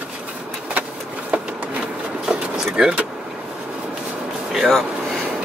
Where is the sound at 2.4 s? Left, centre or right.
Centre.